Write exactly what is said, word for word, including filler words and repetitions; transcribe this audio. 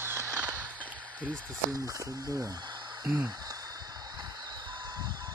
триста семьдесят два.